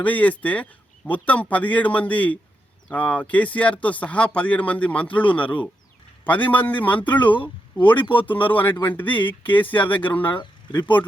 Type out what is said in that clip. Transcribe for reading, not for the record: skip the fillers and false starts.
Survey చేస్తే మొత్తం 17 మంది, కేసీఆర్తో సహా 17 మంది మంత్రులు ఉన్నారు. 10 మంది మంత్రులు ఓడిపోతున్నారు అనేటువంటిది కేసీఆర్ దగ్గర ఉన్న రిపోర్ట్.